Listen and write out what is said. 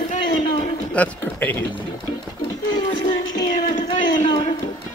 That's crazy.